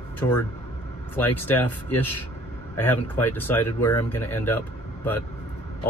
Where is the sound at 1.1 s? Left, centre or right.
Centre.